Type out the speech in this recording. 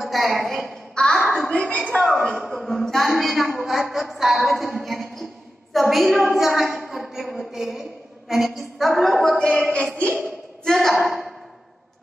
बताया है कि आप दुबई में जाओगे तो रमजान महीना होगा तब सार्वजनिक यानी कि सभी लोग जहाँ इकट्ठे होते हैं, यानी कि सब लोग होते हैं ऐसी जगह।